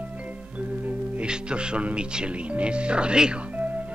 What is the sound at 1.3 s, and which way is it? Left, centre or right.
Speech, right.